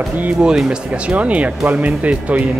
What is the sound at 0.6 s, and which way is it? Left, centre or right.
Speech, right.